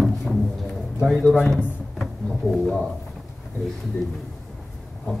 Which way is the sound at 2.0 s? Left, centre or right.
Centre.